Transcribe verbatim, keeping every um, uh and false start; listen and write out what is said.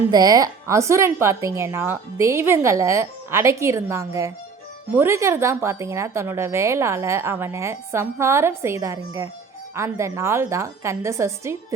அந்த அசுரன் பார்த்தீங்கன்னா தெய்வங்களை அடக்கியிருந்தாங்க. முருகர் தான் பார்த்தீங்கன்னா தன்னோட வேலால் அவனை சம்ஹாரம் செய்தாருங்க. அந்த நாள் தான் கந்த சஷ்டி.